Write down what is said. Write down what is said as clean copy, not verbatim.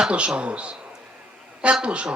এত সহজ, এত সহজ।